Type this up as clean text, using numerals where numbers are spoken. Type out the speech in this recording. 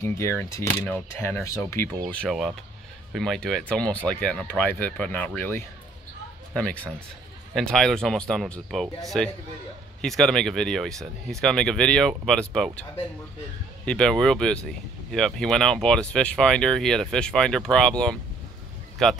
Can guarantee, you know, 10 or so people will show up. We might do it. It's almost like getting a private, but not really. That makes sense. And Tyler's almost done with his boat. See? Yeah, I gotta make a video. He's got to make a video, he said. He's got to make a video about his boat. I've been real busy. He's been real busy. Yep. He went out and bought his fish finder. He had a fish finder problem. Got